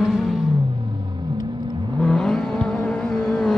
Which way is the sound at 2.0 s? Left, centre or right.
Centre.